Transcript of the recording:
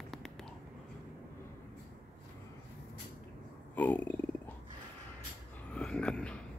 Oh. And then.